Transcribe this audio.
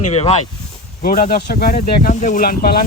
নিবে ভাই। গোটা দর্শক ভাইরে দেখান যে উলান পালান।